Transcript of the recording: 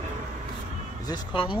Is this car moving?